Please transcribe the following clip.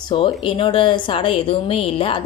So என்னோட சாடை எதுவுமே இல்லை. அது.